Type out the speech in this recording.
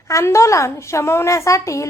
आंदोलन शमवण्यासाठी.